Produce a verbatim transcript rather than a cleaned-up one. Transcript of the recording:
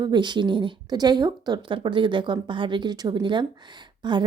বেশি নিয়ে নেয়। তো যাই হোক, তো তারপর দিকে দেখো আমি পাহাড়ের কিছু ছবি নিলাম। পাহাড়ের।